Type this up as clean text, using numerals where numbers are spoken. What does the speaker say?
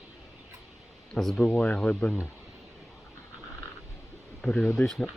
Збиває глибину. Періодично.